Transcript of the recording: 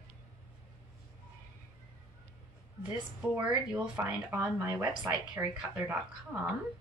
This board you will find on my website, kerrycutler.com.